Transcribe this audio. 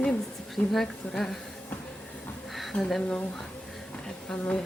Dyscyplina, która nade mną panuje.